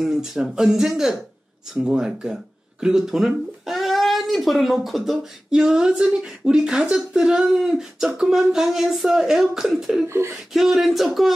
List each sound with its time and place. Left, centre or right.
0.0 s speech: centre
10.0 s a sound: right
10.5 s speech: centre